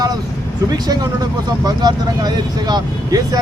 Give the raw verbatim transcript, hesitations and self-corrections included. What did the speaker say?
సుభిక్షంగా ఉండడం కోసం బంగారు తెలంగాణ అయ్యే దిశగా కేసీఆర్.